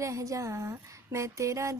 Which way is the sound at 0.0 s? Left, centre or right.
Right.